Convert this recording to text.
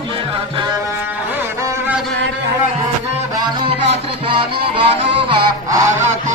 Shri Swami Bhanoba.